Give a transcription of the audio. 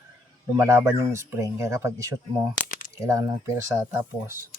Lumalaban yung spring. Kaya kapag i-shoot mo, kailangan ng pwersa. Tapos,